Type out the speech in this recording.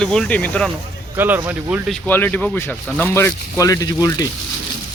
गुलटी मित्रांनो, कलरमध्ये गुलटीची क्वालिटी बघू शकता. नंबर एक क्वालिटीची गुलटी.